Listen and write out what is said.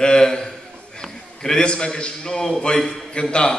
Credeți-mă că și nu voi cânta.